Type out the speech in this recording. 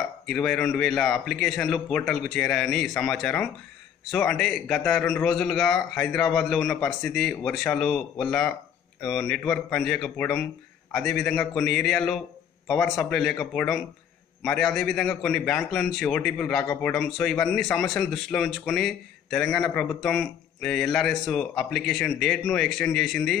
22,000 అప్లికేషన్లు పోర్టల్కు చేరాయని సమాచారం. సో అంటే గత 2 రోజులుగా హైదరాబాద్లో ఉన్న పరిస్థితి, వర్షాలు వల్ల నెట్వర్క్ పనిచేయకపోవడం, అదేవిధంగా కొన్ని ఏరియాల్లో పవర్ సప్లై లేకపోవడం, మరి అదేవిధంగా కొన్ని బ్యాంకుల నుంచి ఓటీపీలు రాకపోవడం, సో ఇవన్నీ సమస్యలు దృష్టిలో ఉంచుకొని తెలంగాణ ప్రభుత్వం ఎల్ఆర్ఎస్ అప్లికేషన్ డేట్ను ఎక్స్టెండ్ చేసింది.